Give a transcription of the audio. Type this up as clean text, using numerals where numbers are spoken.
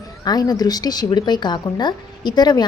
ఆయన దృష్టి శివుడిపై కాకుండా ఇతర.